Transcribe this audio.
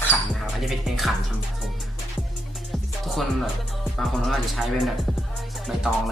ขันนะครับ อันนี้เป็นขันทำกระทงนะ ทุกคนแบบบางคนก็อาจจะใช้เป็นแบบ ใบตอง。